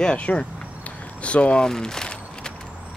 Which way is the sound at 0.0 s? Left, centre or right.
Left.